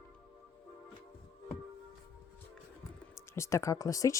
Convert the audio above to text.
Ось така класична.